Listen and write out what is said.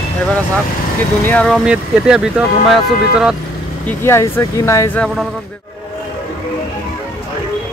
এইবাৰ চাওক কি ধুনীয়া। আৰু আমি এতিয়া ভিতৰত সোমাই আছোঁ, ভিতৰত কি কি আহিছে কি নাই আহিছে আপোনালোকক।